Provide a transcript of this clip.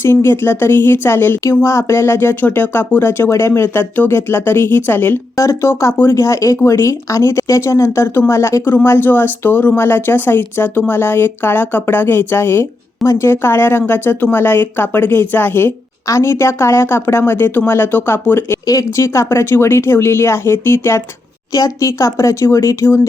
Scene घेतला तरीही चालेल किंवा आपल्याला ज्या छोट्या कापुराच्या वड्या मिळतात तो घेतला तरीही चालेल. तर तो कापूर घ्या एक वडी आणि त्याच्यानंतर तुम्हाला एक रुमाल जो असतो रुमालाच्या साईजचा तुम्हाला एक काळा कपडा घ्यायचा आहे, म्हणजे काळ्या रंगाचं तुम्हाला एक कापड घ्यायचं आहे आणि त्या काळ्या कापडामध्ये तुम्हाला तो कापूर एक जी कापराची वडी ठेवलेली आहे ती त्यात ती कापराची वडी ठेवून.